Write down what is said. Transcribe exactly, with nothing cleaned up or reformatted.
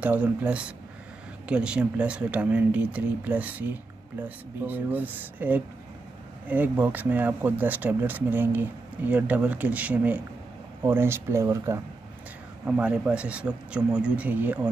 Thousand plus calcium plus vitamin D three plus C plus B। Viewers, एक एक box में आपको दस टैबलेट्स मिलेंगी। ये डबल कैल्शियम है ऑरेंज फ्लेवर का। हमारे पास इस वक्त जो मौजूद है ये।